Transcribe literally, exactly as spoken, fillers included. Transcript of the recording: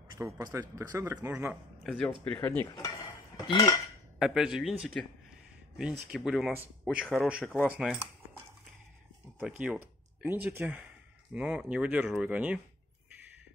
Чтобы поставить под эксцентрик, нужно сделать переходник. И опять же винтики. Винтики были у нас очень хорошие, классные. Вот такие вот винтики, но не выдерживают они.